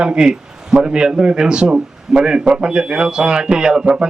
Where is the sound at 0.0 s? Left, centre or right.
Centre.